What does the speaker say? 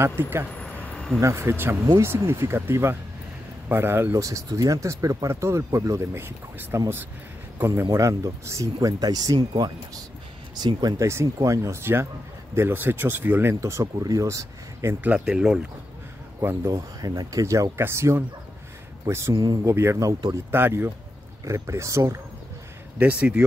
Una fecha muy significativa para los estudiantes, pero para todo el pueblo de México. Estamos conmemorando 55 años, 55 años ya de los hechos violentos ocurridos en Tlatelolco, cuando en aquella ocasión, pues un gobierno autoritario, represor, decidió